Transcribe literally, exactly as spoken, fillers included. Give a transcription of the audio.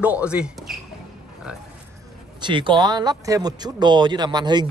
Độ gì. Đấy. Chỉ có lắp thêm một chút đồ như là màn hình.